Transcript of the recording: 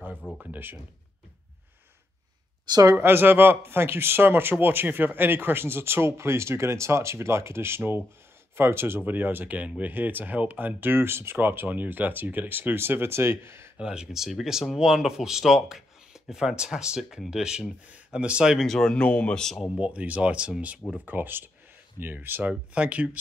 Overall condition. So as ever, thank you so much for watching. If you have any questions at all, please do get in touch. If you'd like additional photos or videos, again, we're here to help, and do subscribe to our newsletter. You get exclusivity. And as you can see, we get some wonderful stock in fantastic condition, and the savings are enormous on what these items would have cost new. So thank you.